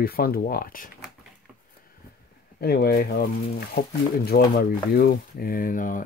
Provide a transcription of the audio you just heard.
Be fun to watch. Anyway, hope you enjoy my review, and